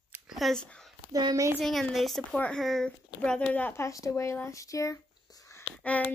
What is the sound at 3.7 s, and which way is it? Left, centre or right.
Speech, left.